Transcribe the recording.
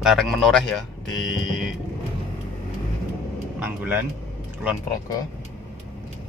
Lereng Menoreh ya di Nanggulan, Kulon Progo.